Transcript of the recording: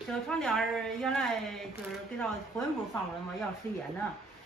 这个床垫儿原来就是给到婚部放过来嘛，要失业呢。